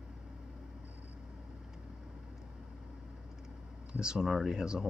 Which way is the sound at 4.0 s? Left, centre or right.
Centre.